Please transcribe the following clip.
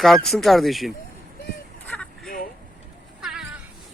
Kalksın kardeşin.